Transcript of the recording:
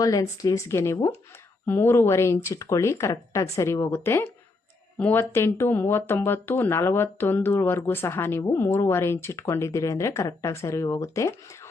Length ಸ್ಲೀವ್ಸ್ಗೆ ನೀವು 3.5 inch ಇಟ್ಕೊಳ್ಳಿ, ಕರೆಕ್ಟಾಗಿ ಸರಿ ಹೋಗುತ್ತೆ. 38, 39, 41ವರೆಗೂ ಸಹ ನೀವು 3.5 ಇಂಚ್ ಇಟ್ಕೊಂಡಿದ್ದೀರಿ ಅಂದರೆ ಕರೆಕ್ಟಾಗಿ ಸರಿ ಹೋಗುತ್ತೆ.